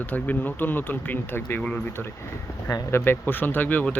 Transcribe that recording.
থাকবে, নতুন নতুন প্রিন্ট থাকবে এগুলোর ভিতরে। হ্যাঁ, এটা ব্যাক পোর্শন থাকবে।